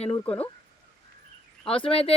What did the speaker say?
నేను ఊరుకోను. అవసరమైతే.